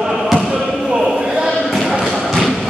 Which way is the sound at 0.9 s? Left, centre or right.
Centre.